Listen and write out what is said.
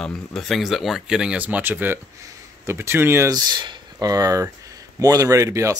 The things that weren't getting as much of it. The petunias are more than ready to be out.